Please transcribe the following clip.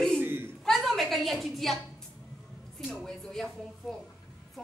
Kwanza umekalia kiti ya sina uwezo ya form 4.